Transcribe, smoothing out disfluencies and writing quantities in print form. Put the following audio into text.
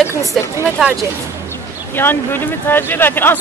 Yakın hissettim ve tercih ettim. Yani bölümü tercih ederken.